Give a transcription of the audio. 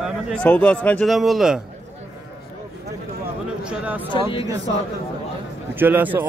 Savdosi qanchadan bo'ldi? Buni uchalasi 6ga sotildi. Uchalasi.